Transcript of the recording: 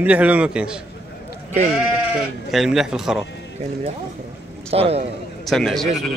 مليح ولا ما كاينش؟ كاين مليح، كاين مليح في الخروف. كاين مليح في الخروف. تنعجب.